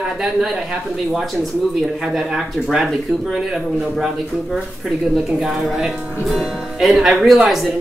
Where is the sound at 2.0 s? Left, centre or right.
Centre.